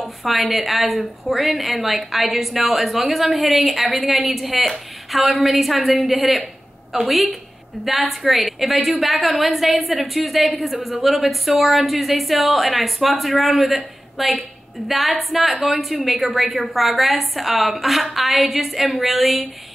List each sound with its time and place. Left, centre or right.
0.0 s a woman's voice: centre